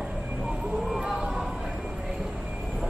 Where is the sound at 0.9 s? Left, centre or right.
Centre.